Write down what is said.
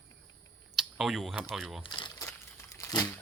เอาอยู่ครับ เอาอยู่ กิน